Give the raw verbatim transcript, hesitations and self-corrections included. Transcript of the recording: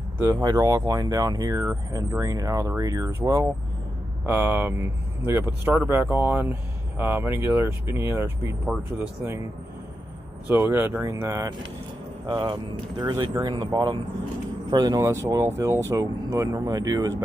The hydraulic line down here and drain it out of the radiator as well. Um, we gotta put the starter back on. Um, I didn't get other, any other speed parts for this thing, so we gotta drain that. Um, there is a drain on the bottom. As far as I know, that's oil fill. So what normally I do is